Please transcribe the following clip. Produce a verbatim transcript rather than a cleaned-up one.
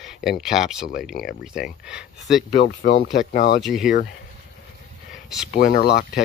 encapsulating everything. Thick build film technology here. Splinter lock technology.